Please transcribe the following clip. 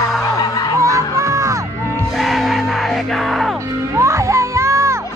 我也要。